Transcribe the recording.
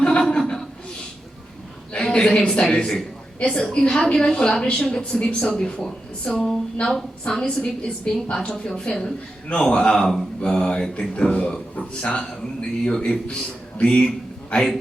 Is a hairstylist. Yes, sir, you have given collaboration with Sudeep sir before. So now Saanvi Sudeep is being part of your film. No, I think if we, I.